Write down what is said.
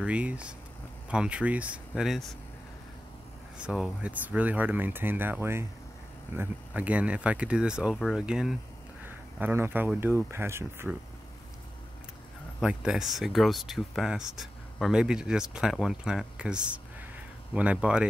Trees, palm trees, that is. So it's really hard to maintain that way. And then, again, if I could do this over again, I don't know if I would do passionfruit like this. It grows too fast. Or maybe just plant one plant, because when I bought it,